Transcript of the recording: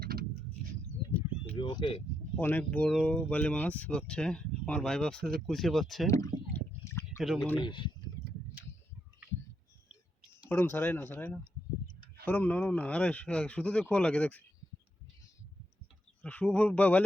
ওকে। অনেক বড় বালি মাছ পাচ্ছে আমার ভাই, ভাবছে যে কুচিয়ে পাচ্ছে এটা মনে। ওরম ছাড়াই না, ছাড়াই না, ওরম না, ওরম না। আরে সুতোতে খোয়া লাগে দেখছি। শুভ বালি।